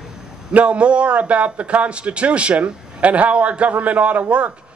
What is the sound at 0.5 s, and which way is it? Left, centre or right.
A man's voice, right.